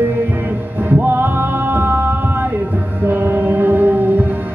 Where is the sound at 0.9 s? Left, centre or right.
Right.